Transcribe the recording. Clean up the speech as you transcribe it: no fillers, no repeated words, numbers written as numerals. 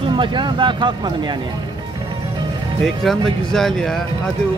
Makineden daha kalkmadım yani. Ekran da güzel ya. Hadi.